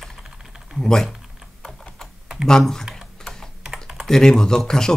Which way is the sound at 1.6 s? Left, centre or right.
Centre.